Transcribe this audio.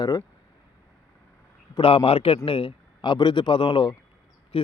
ఇప్పుడు ఆ మార్కెట్ని అభివృద్ధి పదంలో.